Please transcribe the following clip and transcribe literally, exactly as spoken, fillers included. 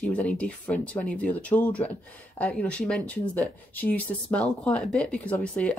She was any different to any of the other children. Uh, you know, she mentions that she used to smell quite a bit because obviously